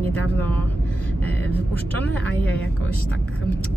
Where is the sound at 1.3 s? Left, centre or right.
Centre.